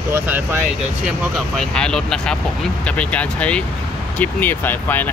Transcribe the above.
ตัวสายไฟจะเชื่อมเข้ากับไฟท้ายรถนะครับผมจะเป็นการใช้ กิ๊บหนีบสายไฟนะ